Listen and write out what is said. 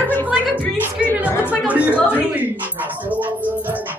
It's like a green screen and it looks like I'm floating.